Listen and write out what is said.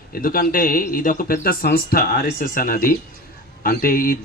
ఎందుకంటే ఇది ఒక పెద్ద సంస్థ ఆర్ఎస్ఎస్ అన్నది. అంటే ఈ